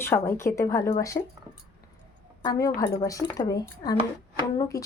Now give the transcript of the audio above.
সবাই খেতে ভালোবাসেন, আমিও ভালোবাসি, তবে আমি অন্য কিছু।